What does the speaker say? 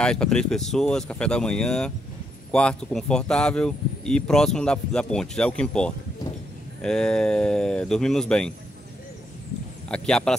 Para 3 pessoas, café da manhã, quarto confortável e próximo da ponte, é o que importa. Dormimos bem. Aqui a Praça.